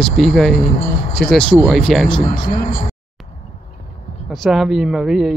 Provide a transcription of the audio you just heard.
Speaker til dressur i fjernsynet. Og så har vi Maria.